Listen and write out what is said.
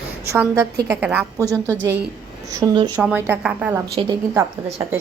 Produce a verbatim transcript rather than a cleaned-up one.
সন্ধ্যার থেকে একটা রাত পর্যন্ত যেই সুন্দর সময়টা কাটালাম সেটাই কিন্তু আপনাদের সাথে।